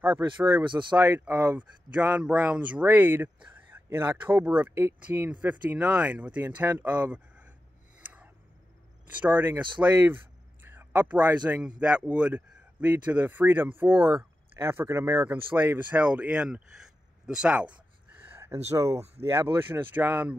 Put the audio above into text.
Harpers Ferry was the site of John Brown's raid in October of 1859 with the intent of starting a slave uprising that would lead to the freedom for African American slaves held in the South. And so the abolitionist John